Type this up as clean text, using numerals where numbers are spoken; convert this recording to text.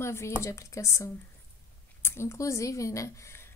Via de aplicação. Inclusive, né,